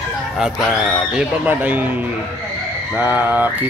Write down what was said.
At gayon pa man ay nakita.